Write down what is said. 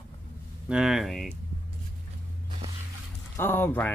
Alright. Alright.